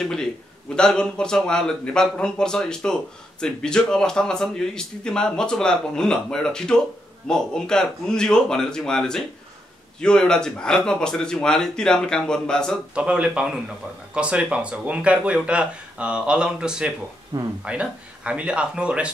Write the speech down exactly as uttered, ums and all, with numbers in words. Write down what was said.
मैले उद्धार गर्नुपर्छ, उहाँहरूलाई नेपाल पठाउनुपर्छ। यस्तो चाहिँ बिजोग अवस्थामा छन्, यो स्थितिमा म चुप लाएर पाउनुहुन्न, म एउटा ठिटो, म ओमकार पुन्जी हो भनेर चाहिँ उहाँले चाहिँ यो एउटा चाहिँ भारतमा बसेर चाहिँ उहाँले यति राम्रो काम गर्नुभएको छ। तपाईँहरूले पाउनुहुन्न पर्न कसरी पाउँछ? ओमकारको एउटा अलराउन्डर सेफ हो होइन, हामीले आफ्नो रेस्ट।